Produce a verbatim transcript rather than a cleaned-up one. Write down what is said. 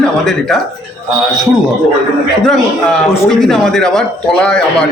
আমাদের এটা আহ, শুরু হবে। সুতরাং আহ, ওই দিন আমাদের আবার তলায় আবার।